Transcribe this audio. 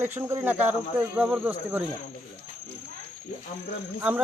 Election করি না, কারোর জবরদস্তি করি না। আমরা।